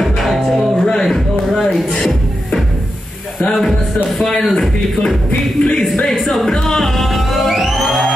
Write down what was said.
All right. That was the finals, people. Please make some noise.